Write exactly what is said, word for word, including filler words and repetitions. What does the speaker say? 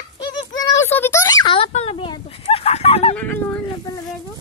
Ini kira ছবি তোলে হালা পালা বেয়াদব। না, নো হালা পালা বেয়াদব।